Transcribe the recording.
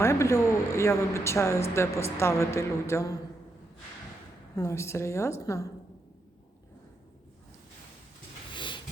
Меблю, я вибачаюсь, де поставити людям. Ну, серйозно?